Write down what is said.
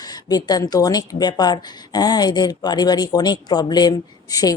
বৃত্তান্ত, অনেক ব্যাপার, হ্যাঁ, এদের পারিবারিক অনেক প্রবলেম, সেই।